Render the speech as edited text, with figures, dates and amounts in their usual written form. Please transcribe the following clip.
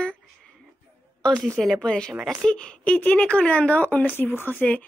O si se le puede llamar así. Y tiene colgando unos dibujos de